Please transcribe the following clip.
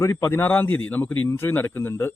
ഫെബ്രുവരി 16-ാം തീയതി നമുക്കൊരു ഇന്റർവ്യൂ നടക്കുന്നുണ്ട്.